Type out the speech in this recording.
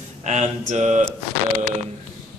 And.